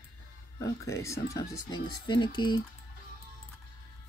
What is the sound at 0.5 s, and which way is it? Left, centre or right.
Speech, centre.